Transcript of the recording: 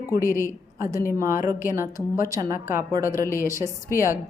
ಕುಡೀರಿ. ಅದು ನಿಮ್ಮ ಆರೋಗ್ಯನ ತುಂಬ ಚೆನ್ನಾಗಿ ಕಾಪಾಡೋದ್ರಲ್ಲಿ ಯಶಸ್ವಿ.